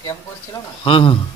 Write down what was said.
Camp করছিল না? হ্যাঁ।